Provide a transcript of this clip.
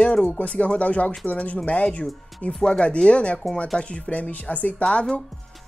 Consiga rodar os jogos pelo menos no médio, em Full HD, né, com uma taxa de frames aceitável.